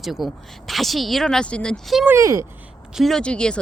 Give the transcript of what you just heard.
주고 다시 일어날 수 있는 힘을 길러주기 위해서.